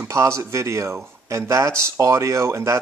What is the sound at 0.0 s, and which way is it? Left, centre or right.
A man's voice, right.